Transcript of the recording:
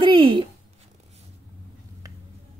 3.